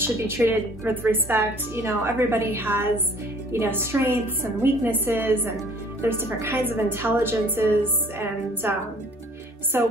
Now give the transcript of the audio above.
Should be treated with respect. You know, everybody has, you know, strengths and weaknesses, and there's different kinds of intelligences. And so